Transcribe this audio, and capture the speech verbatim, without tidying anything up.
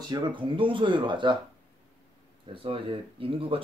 지역을 공동소유로 하자. 그래서 이제 인구가